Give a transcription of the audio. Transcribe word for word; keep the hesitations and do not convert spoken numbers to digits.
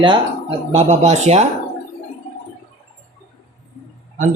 At bababa siya.